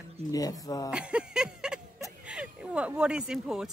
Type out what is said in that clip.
Never. What is important?